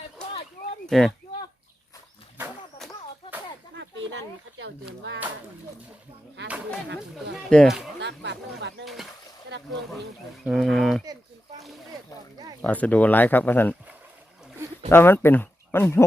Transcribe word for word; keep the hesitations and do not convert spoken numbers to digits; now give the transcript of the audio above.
เอ๊ะ มาปีนั้นเขาเจ้าเตือนว่า หาซื้อหาตัว เจ้ ตักบาทหนึ่งบาทหนึ่งแต่ละเครื่องทิ้ง อืม ปลาสะโดหลายครับว่าซั่น แล้วมันเป็นมันห